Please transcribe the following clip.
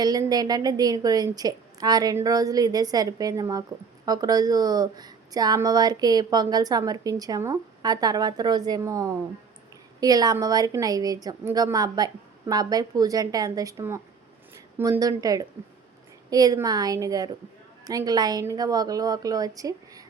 వెళ్ళింది ఏంటంటే దీని గురించే. ఆ 2 రోజులు ఇదే సరిపోయింది మాకు. ఒకరోజు అమ్మవారికి పొంగల్ సమర్పించాము. ఆ తర్వాత రోజేమో ఇలా అమ్మవారికి నైవేద్యం. ఇంకా మా అబ్బాయి పూజ అంటే ఎంత ఇష్టమో ముందుంటాడు. ఇది మా ఆయన గారు. ఇంక లైన్గా ఒకరు ఒకరు వచ్చి.